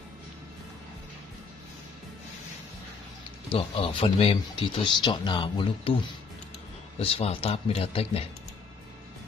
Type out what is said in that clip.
Rồi, ở phần mềm thì tôi sẽ chọn là Bluetooth. Tôi sẽ vào tab MediaTek này.